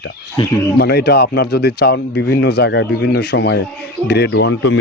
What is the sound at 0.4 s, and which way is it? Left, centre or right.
Speech, centre.